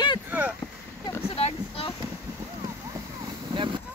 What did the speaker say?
Ich hab ein bisschen Angst drauf. Ja.